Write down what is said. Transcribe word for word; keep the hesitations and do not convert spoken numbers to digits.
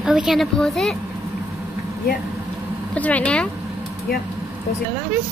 Are we gonna pause it? Yeah. Pause it right now? Yeah. Pause it.